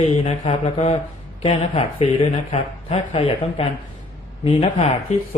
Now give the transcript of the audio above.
รีนะครับ แล้วก็แก้หน้าผากฟรีด้วยนะครับ ถ้าใครอยากต้องการ มีหน้าผากที่